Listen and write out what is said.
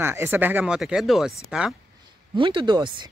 Essa bergamota aqui é doce, tá? Muito doce.